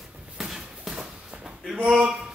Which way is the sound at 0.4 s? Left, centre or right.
Centre.